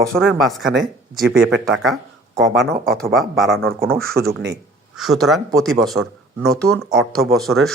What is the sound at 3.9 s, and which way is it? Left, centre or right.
Speech, right.